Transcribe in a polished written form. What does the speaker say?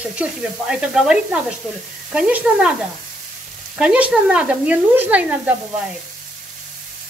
Что тебе, это говорить надо, что ли? Конечно, надо. Конечно, надо. Мне нужно иногда бывает.